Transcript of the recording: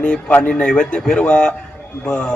पाणी नैवेद्य फिरवा.